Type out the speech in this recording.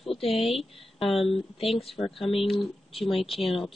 Day. Thanks for coming to my channel.